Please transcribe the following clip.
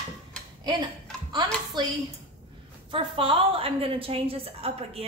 And honestly, for fall, I'm gonna change this up again.